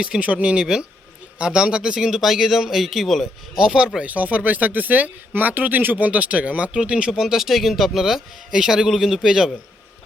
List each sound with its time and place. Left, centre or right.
0.2 s speech: right; by 3.2 s centre
3.5 s speech: centre
4.0 s speech: right
7.1 s speech: centre